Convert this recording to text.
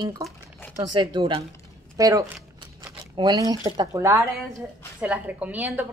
Entonces duran. Pero huelen espectaculares, se las recomiendo.